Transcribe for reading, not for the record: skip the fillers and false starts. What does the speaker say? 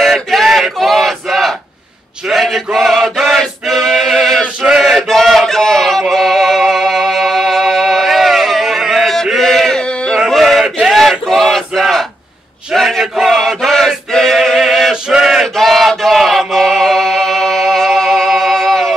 Випій, козаченько, да й спіши додому. Випій, випій, козаченько, да й спіши додому.